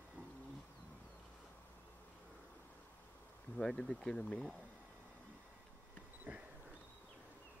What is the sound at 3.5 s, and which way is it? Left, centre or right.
Speech, centre.